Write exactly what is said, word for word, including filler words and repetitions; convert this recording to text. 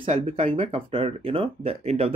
I'll be coming back after you know the end of the.